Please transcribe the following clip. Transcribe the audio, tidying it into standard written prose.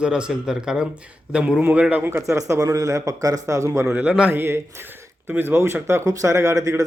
जर असेल तर, कारण त्या मुरुम वगैरे टाकून कच्चा रस्ता बनवलेला आहे, पक्का रस्ता अजून बनवलेला नाही आहे. तुम्ही बघू शकता, खूप साऱ्या गाड्या तिकडे.